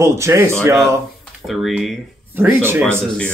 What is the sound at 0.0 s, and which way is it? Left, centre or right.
Speech, right.